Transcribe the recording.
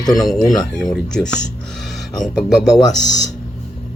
Ito ng una, yung reduce. Ang pagbabawas.